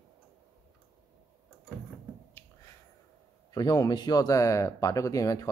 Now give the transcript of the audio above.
首先，我们需要再把这个电源调。